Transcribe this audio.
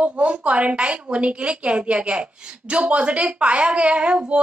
Home quarantine होने के लिए कह दिया गया है। जो पॉजिटिव पाया गया है वो